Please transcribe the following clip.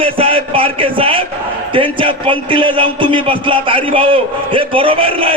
साहेब, बारके साहेब, त्यांच्या पंक्तीला जाऊन तुम्ही बसलात. हरिभाऊ, हे बरोबर नाही.